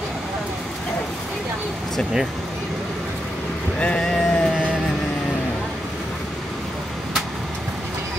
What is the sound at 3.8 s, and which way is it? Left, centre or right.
Speech, centre.